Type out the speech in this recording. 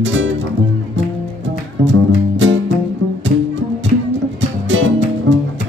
(no speech)